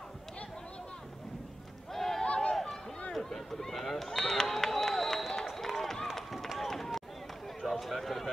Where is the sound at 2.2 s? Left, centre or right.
Left.